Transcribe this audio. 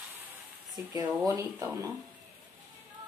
Si quedó bonito o no.